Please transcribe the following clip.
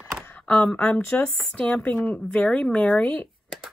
I'm just stamping Very Merry.